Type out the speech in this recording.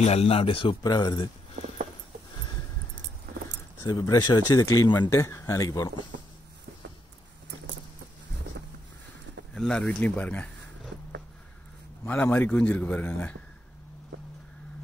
எல்லாம் அப்படியே சூப்பராக வருது. ஸோ இப்போ ப்ரஷ்ஷை வச்சு இதை க்ளீன் பண்ணிட்டு வேலைக்கு போகணும். எல்லார் வீட்லேயும் பாருங்கள், மழை மாதிரி குவிஞ்சிருக்கு பாருங்க.